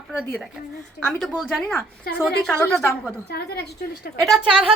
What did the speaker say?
আপনারা দিয়ে দেখেন, আমি তো জানি না সৌদি কালোটার দাম কত। 4140 টাকা। এটা 4000।